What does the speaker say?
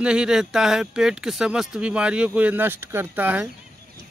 नहीं रहता है। पेट की समस्त बीमारियों को ये नष्ट करता है।